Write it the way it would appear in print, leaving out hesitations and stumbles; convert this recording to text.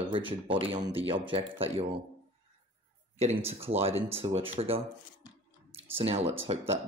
Rigidbody on the object that you're getting to collide into a trigger. So now let's hope that